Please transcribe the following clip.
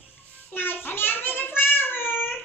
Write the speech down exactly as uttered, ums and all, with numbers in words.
Now it's me with a flower.